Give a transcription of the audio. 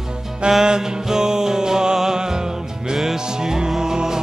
And though I'll miss you.